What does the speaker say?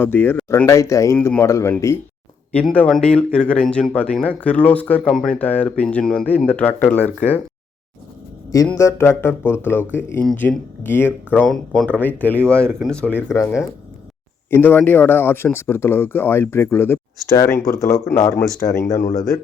Of the year 2005 model வண்டி. இந்த வண்டியில் இருக்கிற இன்ஜின் பார்த்தீங்கன்னா கிர்லோஸ்கர் கம்பெனி தயாரிப்பு இன்ஜின் வந்து இந்த டிராக்டரில் இருக்குது. இந்த டிராக்டர் பொறுத்தளவுக்கு engine, gear, ground போன்றவை தெளிவாக இருக்குன்னு சொல்லியிருக்கிறாங்க. இந்த வண்டியோட ஆப்ஷன்ஸ் பொறுத்தளவுக்கு ஆயில் பிரேக் உள்ளது. ஸ்டேரிங் பொறுத்தளவுக்கு நார்மல் ஸ்டேரிங் தான் உள்ளது.